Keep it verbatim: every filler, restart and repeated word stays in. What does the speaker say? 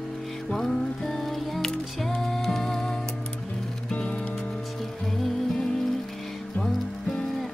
我的眼前一片漆黑，我的。